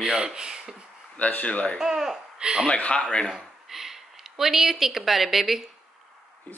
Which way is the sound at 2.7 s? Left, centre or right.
Left.